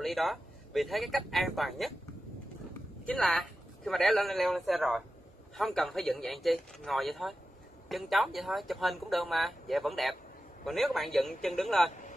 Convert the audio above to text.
Lý đó. Vì thế cái cách an toàn nhất chính là khi mà để leo lên xe rồi, không cần phải dựng dạng chi, ngồi vậy thôi, chân chống vậy thôi, chụp hình cũng được mà, vậy vẫn đẹp. Còn nếu các bạn dựng chân đứng lên.